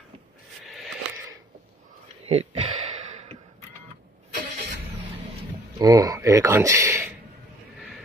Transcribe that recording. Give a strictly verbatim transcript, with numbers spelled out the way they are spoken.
うん、ええ感じ。